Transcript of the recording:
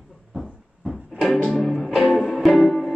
(no speech)